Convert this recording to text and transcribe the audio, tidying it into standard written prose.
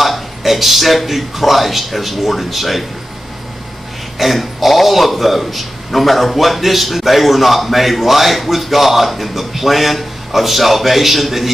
Accepted Christ as Lord and Savior. And all of those, no matter what distance, they were not made right with God in the plan of salvation that He